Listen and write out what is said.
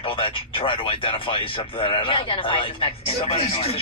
People that try to identify as something that are She not. identifies as Mexican. Somebody needs to.